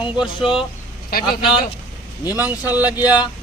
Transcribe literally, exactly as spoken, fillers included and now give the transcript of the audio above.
সংঘর্ষ আপনার মীমাংসার লাগিয়া।